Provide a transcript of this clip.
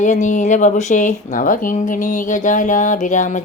നീലവപുഷേ നവകിങ്കിണീകജാലാഭിരാമ.